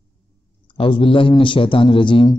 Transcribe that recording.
Auzubillahi minash-shaytanir-rajeem.